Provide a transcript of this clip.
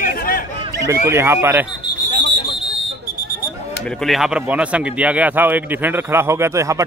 बिल्कुल यहाँ पर बोनस अंक दिया गया था और एक डिफेंडर खड़ा हो गया तो यहाँ पर।